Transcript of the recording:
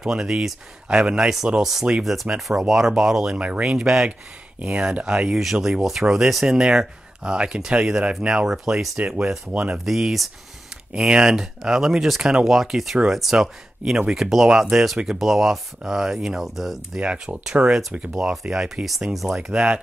One of these. I have a nice little sleeve that's meant for a water bottle in my range bag, and I usually will throw this in there. I can tell you that I've now replaced it with one of these. And let me just kind of walk you through it. So, you know, we could blow out this, we could blow off, you know, the actual turrets, we could blow off the eyepiece, things like that.